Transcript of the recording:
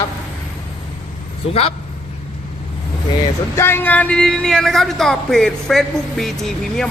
สูงครับ โอเค สนใจงานดีๆเนี่ยนะครับติดต่อเพจ Facebook BT Premium.